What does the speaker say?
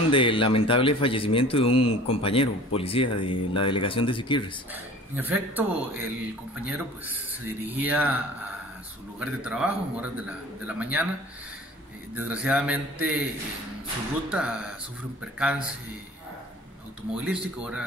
Del lamentable fallecimiento de un compañero policía de la delegación de Siquirres. En efecto, el compañero pues se dirigía a su lugar de trabajo en horas de la mañana. Desgraciadamente, en su ruta sufre un percance automovilístico.